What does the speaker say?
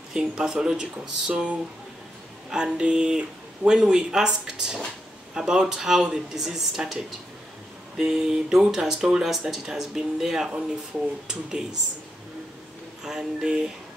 Pathological. So, and when we asked about how the disease started, the daughters told us that it has been there only for 2 days. And